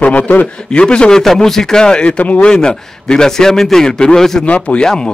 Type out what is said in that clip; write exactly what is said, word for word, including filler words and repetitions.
Promotores. Y yo pienso que esta música está muy buena. Desgraciadamente en el Perú a veces no apoyamos.